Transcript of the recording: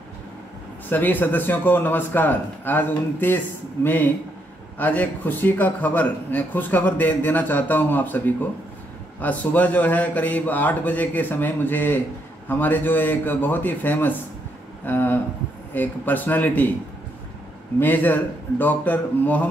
सभी सदस्यों को नमस्कार। आज 29 मई, आज एक खुशी का खबर, खुश खबर देना चाहता हूं आप सभी को। आज सुबह जो है करीब 8 बजे के समय मुझे हमारे जो एक बहुत ही फेमस एक personality major doctor Mohammad.